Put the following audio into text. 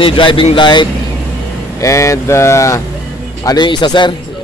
Driving light and ano yung isa, sir?